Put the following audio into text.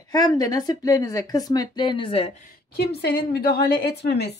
Hem de nasiplerinize, kısmetlerinize kimsenin müdahale etmemesi.